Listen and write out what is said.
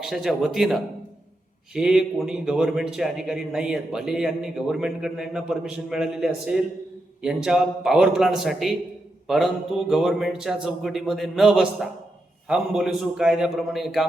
पक्षाच्या वतीनं हे कोणी गव्हर्नमेंटचे अधिकारी नाही आहेत. भले यांनी गव्हर्नमेंटकडनं यांना परमिशन मिळालेली असेल यांच्या पॉवर प्लांटसाठी, परंतु गव्हर्नमेंटच्या चौकटीमध्ये न बसता हम बोलेसो कायद्याप्रमाणे काम.